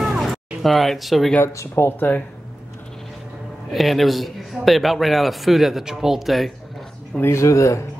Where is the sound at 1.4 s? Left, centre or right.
Left.